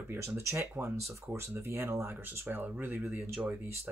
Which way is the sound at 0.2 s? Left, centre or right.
Right.